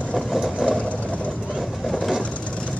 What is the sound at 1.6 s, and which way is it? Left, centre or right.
Vehicle, centre.